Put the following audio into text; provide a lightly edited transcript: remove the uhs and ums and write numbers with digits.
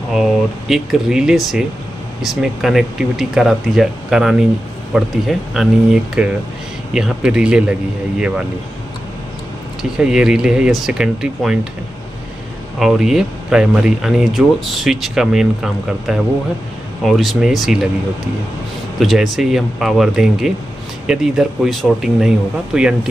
और एक रिले से इसमें कनेक्टिविटी करानी पड़ती है, यानी एक यहाँ पे रिले लगी है ये वाली, ठीक है, ये रिले है, ये सेकेंडरी पॉइंट है और ये प्राइमरी यानी जो स्विच का मेन काम करता है वो है, और इसमें एसी लगी होती है। तो जैसे ही हम पावर देंगे, यदि इधर कोई शॉर्टिंग नहीं होगा तो